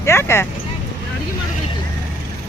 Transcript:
ಯಾಕೆ? ಅಡಿಗೆ ಮಾಡೋದೈತಿ.